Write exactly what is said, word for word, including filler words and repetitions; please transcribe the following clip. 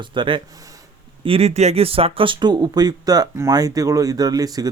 ಈ ರೀತಿಯಾಗಿ ಸಾಕಷ್ಟು ಉಪಯುಕ್ತ ಮಾಹಿತಿಗಳು ಇದರಲ್ಲಿ ಸಿಗುತ್ತೆ.